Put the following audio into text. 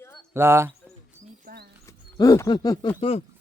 เหรอ มีปลา